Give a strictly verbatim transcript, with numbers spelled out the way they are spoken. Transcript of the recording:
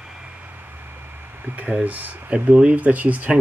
Because I believe that she's trying.